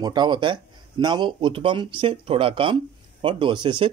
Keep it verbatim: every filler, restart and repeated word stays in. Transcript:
मोटा होता है, ना वो उत्तपम से थोड़ा कम और डोसे से।